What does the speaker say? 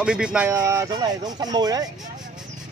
Bịp bịp này giống này giống săn mồi đấy.